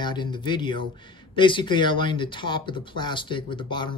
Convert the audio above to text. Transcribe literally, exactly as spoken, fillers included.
That in the video. Basically, I lined the top of the plastic with the bottom.